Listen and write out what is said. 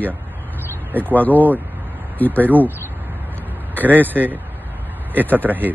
Ecuador y Perú, crece esta tragedia.